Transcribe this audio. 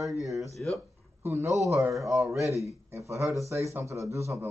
Years. Yep. Who know her already, and for her to say something or do something.